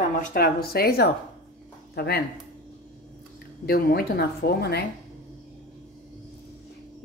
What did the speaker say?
Pra mostrar a vocês, ó. Tá vendo? Deu muito na forma, né?